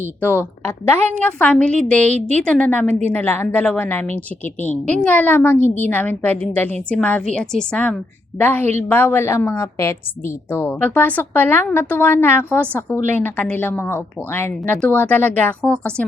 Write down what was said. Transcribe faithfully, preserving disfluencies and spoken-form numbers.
Dito. At dahil nga family day, dito na namin dinala ang dalawa naming chikiting. Yun nga lamang, hindi namin pwedeng dalhin si Mavi at si Sam dahil bawal ang mga pets dito. Pagpasok pa lang, natuwa na ako sa kulay ng kanilang mga upuan. Natuwa talaga ako kasi.